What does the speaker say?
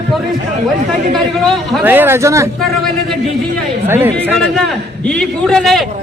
Police ವರಿಷ್ಠಾಧಿಕಾರಿಗಳು ಹಾಗೂ ಉತ್ತರ ವಲಯದ ಡಿಜಿಗಳನ್ನ ಈ ಕೂಡಲೇ.